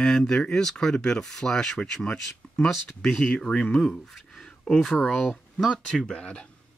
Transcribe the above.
And there is quite a bit of flash which must be removed. Overall, not too bad.